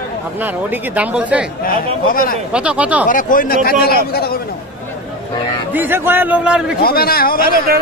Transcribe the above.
আপনার ওডি কি দাম বলছে? কত কত? দিছে কয়ে লোক। হবে না, হবে না।